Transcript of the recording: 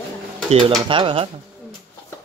Chiều là mình tháo ra hết.